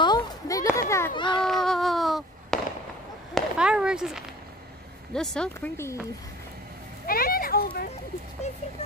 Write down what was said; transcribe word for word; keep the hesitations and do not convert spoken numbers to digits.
Oh, they look at that. Oh, fireworks is just so pretty. And then over.